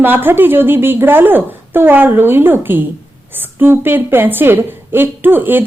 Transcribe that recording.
মাথাটি যদি বিগড়ালো তো আর রইল কি? স্ক্রুপের প্যাঁচের একটু।